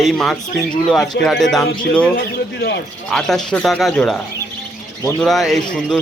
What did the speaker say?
এই মাস্ক ফিঞ্চগুলো আজকের হাটে দাম ছিল 2800 টাকা জোড়া। বন্ধুরা, এই সুন্দর।